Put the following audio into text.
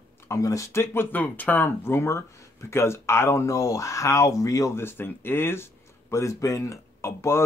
I'm going to stick with the term rumor because I don't know how real this thing is, but it's been a buzz.